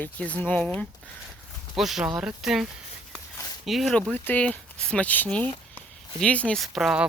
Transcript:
Знову пожарити і робити смачні різні справи.